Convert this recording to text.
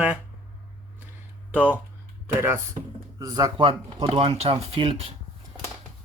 To teraz podłączam filtr.